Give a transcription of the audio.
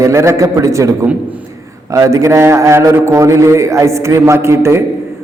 ചിലരൊക്കെ പിടിച്ചെടുക്കും. ഇതിങ്ങനെ അയാളൊരു കോലിൽ ഐസ്ക്രീം ആക്കിയിട്ട്.